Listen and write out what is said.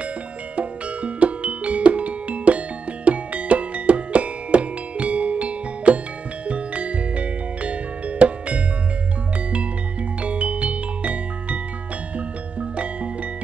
(no speech)